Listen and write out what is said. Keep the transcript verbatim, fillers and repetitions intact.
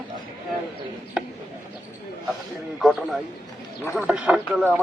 আজকের এই ঘটনায় নজরুল বিশ্ববিদ্যালয়।